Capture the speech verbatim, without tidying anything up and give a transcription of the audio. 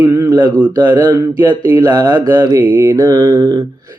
लघुतरन्त्यतिलाघवेन।